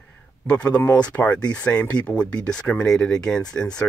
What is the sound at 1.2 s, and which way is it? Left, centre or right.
Speech, left.